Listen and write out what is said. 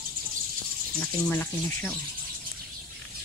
Malaking malaki na siya, oh.